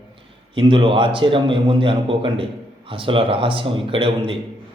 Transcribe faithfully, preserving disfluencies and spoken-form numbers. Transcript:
ఇందులో ఆశ్చర్యం ఏముంది అనుకోకండి. అసలు రహస్యం ఇక్కడే ఉంది.